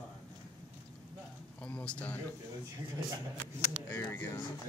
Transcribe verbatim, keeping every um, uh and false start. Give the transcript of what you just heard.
Almost done. There we go.